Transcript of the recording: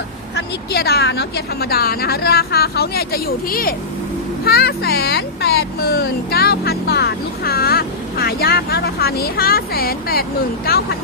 คันนี้เกียร์ดาเนาะเกียร์ธรรมดานะคะ ราคาเขาเนี่ยจะอยู่ที่ 589,000 บาท ลูกค้า หายากนะราคานี้ 589,000